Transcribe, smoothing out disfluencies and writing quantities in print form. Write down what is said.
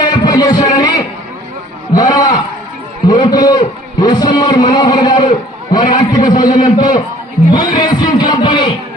ఏర్పాటు చేశారని గౌరవ యువకులు ఎస్ఎంఆర్ మనోహర్ గారు వారి ఆర్థిక సౌజన్యంతో bull racing club అని.